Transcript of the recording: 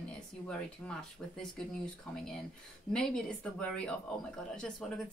Is you worry too much with this good news coming in. Maybe it is the worry of, oh my God, I just want to